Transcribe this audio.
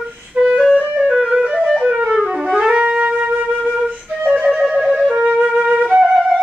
(no speech)